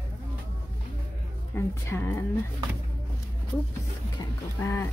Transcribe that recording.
And 10. Oops, can't go back.